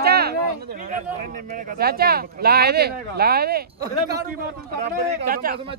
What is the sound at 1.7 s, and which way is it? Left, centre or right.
Speech, right.